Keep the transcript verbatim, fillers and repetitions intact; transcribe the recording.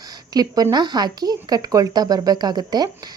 ಕ್ಲಿಪ್ಪನ್ನು ಹಾಕಿ ಕಟ್ಕೊಳ್ತಾ ಬರಬೇಕಾಗುತ್ತೆ.